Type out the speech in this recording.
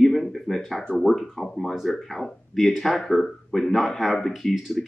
Even if an attacker were to compromise their account, the attacker would not have the keys to the